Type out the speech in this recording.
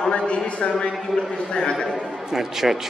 उन्होंने जी समय इनकी प्रतिष्ठा यहाँ करी। अच्छा।